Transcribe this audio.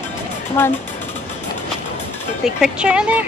Come on. You take picture in there?